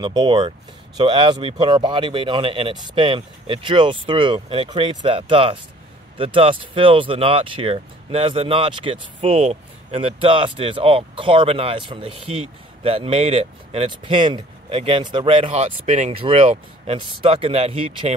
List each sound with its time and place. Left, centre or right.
0.0 s speech: centre